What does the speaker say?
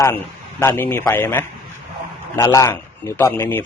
ด้านนี้มีไฟไหม ด้านล่าง neutral ไม่มี